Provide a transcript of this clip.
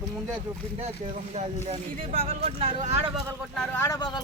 ముందే చెప్పింటే చేద్దాంలే అది ఇది అని. ఇది పగలు కొట్టినారు, ఆడ పగలు కొట్టినారు, ఆడ పగలు.